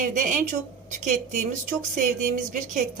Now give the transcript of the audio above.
Evde en çok tükettiğimiz, çok sevdiğimiz bir kek.